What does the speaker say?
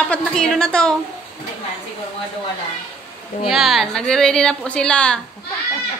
4 na kilo na to. Hindi man, siguro mga duwa lang. Yan, nagre-ready na po sila.